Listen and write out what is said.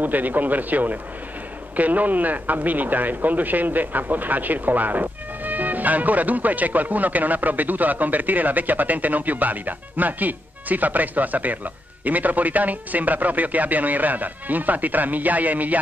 Di conversione che non abilita il conducente a circolare. Ancora dunque c'è qualcuno che non ha provveduto a convertire la vecchia patente non più valida. Ma chi? Si fa presto a saperlo. I metropolitani sembra proprio che abbiano il radar. Infatti tra migliaia e migliaia